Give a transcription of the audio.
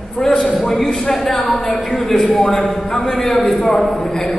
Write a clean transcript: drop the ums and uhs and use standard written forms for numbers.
For instance, when you sat down on that pew this morning, how many of you thought,